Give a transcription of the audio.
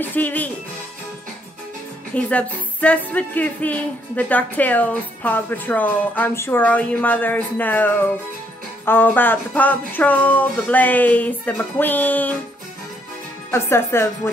TV. He's obsessed with Goofy, the DuckTales, Paw Patrol. I'm sure all you mothers know all about the Paw Patrol, the Blaze, the McQueen. Obsessive with